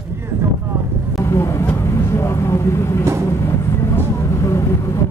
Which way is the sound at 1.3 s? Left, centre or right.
Left.